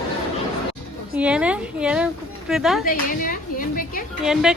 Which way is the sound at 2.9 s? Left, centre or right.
Left.